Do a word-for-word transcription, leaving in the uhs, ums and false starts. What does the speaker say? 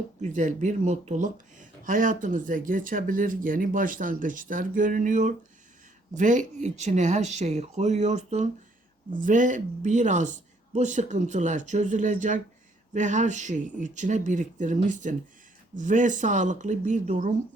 Güzel bir mutluluk hayatınıza geçebilir. Yeni başlangıçlar görünüyor ve içine her şeyi koyuyorsun ve biraz bu sıkıntılar çözülecek ve her şeyi içine biriktirmişsin ve sağlıklı bir durum.